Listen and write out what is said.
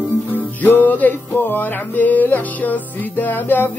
Joguei fora a melhor chance da minha vida.